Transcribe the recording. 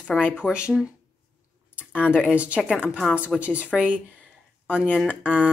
For my portion. And there is chicken and pasta, which is free, onion.